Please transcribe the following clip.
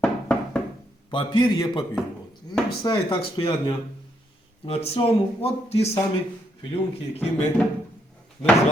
Папір є папір. От. І все, і так стоять на цьому. От ті самі філюнки, які ми з